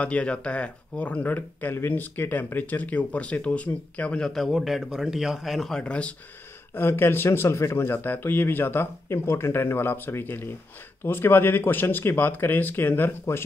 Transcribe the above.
दिया जाता है 400 केल्विन के टेम्परेचर के ऊपर से, तो उसमें क्या बन जाता है, वो डेड बर्नट या anhydrous calcium sulphate बन जाता है। तो ये भी ज़्यादा इंपॉर्टेंट रहने वाला आप सभी के लिए। तो उसके बाद यदि क्वेश्चंस की बात करें, इसके अंदर क्वेश्चन।